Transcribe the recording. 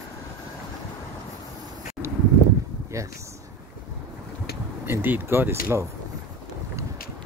Yes. Indeed, God is love.